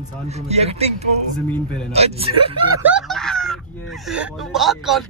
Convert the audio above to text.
इंसान को एक्टिंग तो जमीन पे रहना चाहिए। बात कौन?